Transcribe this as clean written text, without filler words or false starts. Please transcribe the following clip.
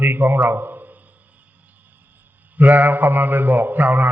ของเรา แล้วก็มาไปบอกชาวนา